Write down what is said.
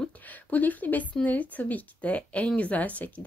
Bu lifli besinleri tabii ki de en güzel şekilde